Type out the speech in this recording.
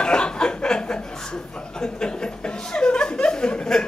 Super.